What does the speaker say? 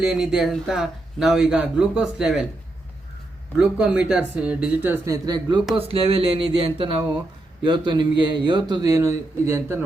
ಏನಿದೆ ಅಂತ ನಾವೀಗ glucose level, glucometers digital ಸ್ನೇಹಿತರೆ, ಗ್ಲೂಕೋಸ್ ಲೆವೆಲ್ ಏನಿದೆ ಅಂತ ನಾವು ಇವತ್ತು ನಿಮಗೆ ಇವತ್ತದು ಏನು ಇದೆ ಅಂತ.